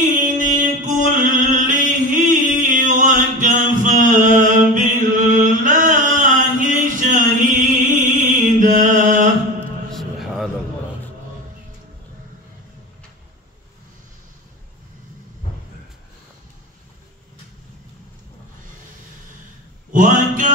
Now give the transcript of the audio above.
كله وكفى بالله شهيدا. سبحان الله.